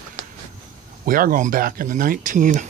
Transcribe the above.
We are going back in the 19.